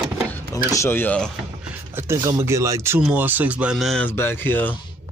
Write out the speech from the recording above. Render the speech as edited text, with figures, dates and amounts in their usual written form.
Let me show y'all. I think I'm gonna get like two more 6x9s back here.